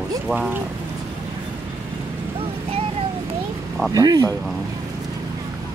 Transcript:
ស្វាអត់បានទៅហ៎។